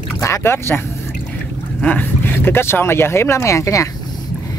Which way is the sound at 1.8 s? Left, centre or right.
Left.